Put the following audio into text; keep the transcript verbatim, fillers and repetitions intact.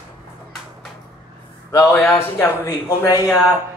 Rồi, à, xin chào quý vị. Hôm nay à,